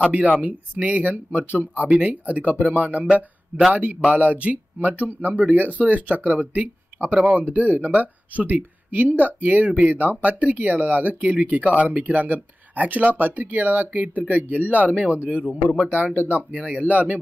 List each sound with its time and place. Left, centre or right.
0.4 s speech: right